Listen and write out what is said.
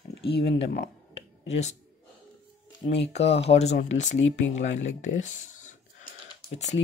And even them out. Just make a horizontal sleeping line like this. With